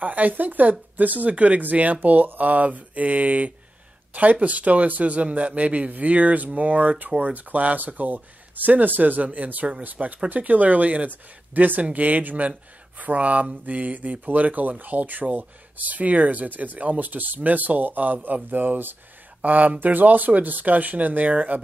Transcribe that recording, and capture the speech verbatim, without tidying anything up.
I think that this is a good example of a type of Stoicism that maybe veers more towards classical cynicism in certain respects, particularly in its disengagement from the, the political and cultural spheres. It's, it's almost dismissal of, of those. Um, there's also a discussion in there about